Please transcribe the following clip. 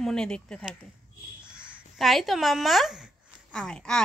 মনে দেখতে থাকে। তাই তো মাম্মা, আয় আয়।